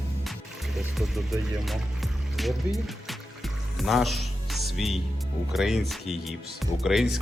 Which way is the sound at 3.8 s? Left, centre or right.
Centre.